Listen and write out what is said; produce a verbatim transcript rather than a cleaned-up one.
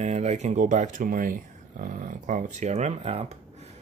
And I can go back to my uh, Cloud C R M app.